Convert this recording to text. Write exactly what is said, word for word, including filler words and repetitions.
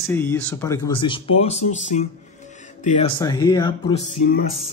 Isso para que vocês possam sim ter essa reaproximação.